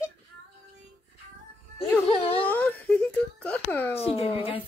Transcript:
Oh, good She gave you girl. guys.